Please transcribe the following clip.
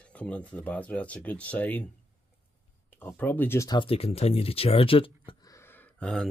coming into the battery. That's a good sign. I'll probably just have to continue to charge it and